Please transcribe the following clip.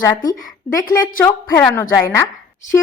জাতি, দেখলে চোখ ফেরানো যায় না।